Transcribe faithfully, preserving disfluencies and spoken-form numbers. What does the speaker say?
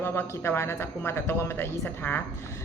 ววัคคิตวานะจักขุมาตโตอมตยิสัทธา